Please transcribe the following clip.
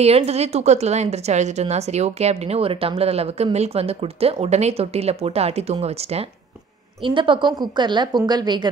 எழுந்ததே தூக்கத்தில் தான் எந்திரிச்சு அழுதுட்டு இருந்தான். சரி ஓகே அப்படின்னு ஒரு டம்ளர் அளவுக்கு மில்க் வந்து கொடுத்து உடனே தொட்டியில் போட்டு ஆட்டி தூங்க வச்சுட்டேன். இந்த பக்கம் குக்கரில் பொங்கல் வேக.